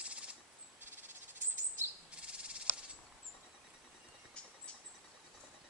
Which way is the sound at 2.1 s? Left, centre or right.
Right.